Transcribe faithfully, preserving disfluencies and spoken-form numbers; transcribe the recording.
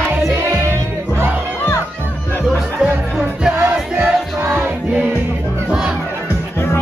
Your steps were fast as lightning.